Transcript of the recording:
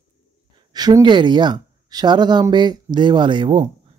ಶೃಂಗೇರಿಯ ಶಾರದಾಂಬೆ ದೇವಾಲಯವು.